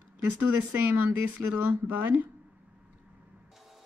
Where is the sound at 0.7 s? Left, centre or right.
Right.